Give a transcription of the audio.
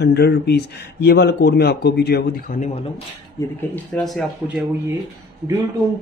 100 rupees. ये वाला code मैं आपको भी जो है वो दिखाने वाला हूँ। ये देखें, इस तरह से आपको जो है वो ये ड्यूल टोन।